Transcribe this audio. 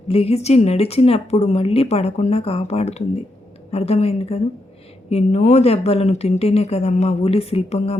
లెగిచి నడిచినప్పుడు మళ్ళీ పడకుండా కాపాడుతుంది. అర్థమైంది కదా? ఎన్నో దెబ్బలను తింటేనే కదమ్మా ఉలి శిల్పంగా.